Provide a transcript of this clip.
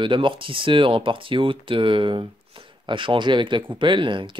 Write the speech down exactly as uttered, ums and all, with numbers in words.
d'amortisseur en partie haute euh, à changer avec la coupelle.